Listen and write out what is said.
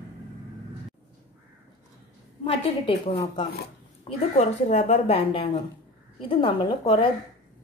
മറ്റൊരു ടിപ്പ് നോക്കാം. ഇത് കുറച്ച് റബ്ബർ ബാൻഡാണ്. ഇത് നമ്മൾ കുറേ